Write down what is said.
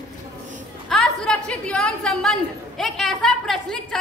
असुरक्षित यौन संबंध एक ऐसा प्रचलित।